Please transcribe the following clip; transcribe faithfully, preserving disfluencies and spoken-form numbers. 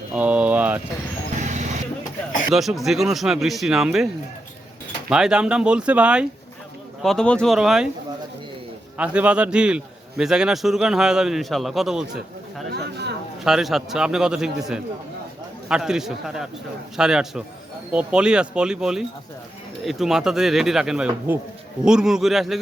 ও আচ্ছা। দর্শক, যে কোনো সময় বৃষ্টি নামবে। ভাই দাম টাম বলছে ভাই? কত বলছে বড় ভাই? আজকে বাজার ঢিল, বেচা কেনা শুরু করেন, হয়ে যাবেন ইনশাল্লাহ। কত বলছে? সাড়ে সাতশো। আপনি কত ঠিক দিচ্ছেন? আটত্রিশশো, সাড়ে আটশো। ও পলি আস, পলি পলি একটু মাথাতে রেডি রাখেন ভাই, হু হুড়মুড় করে আসলে।